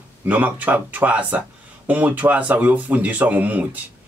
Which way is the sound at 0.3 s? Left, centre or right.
Right.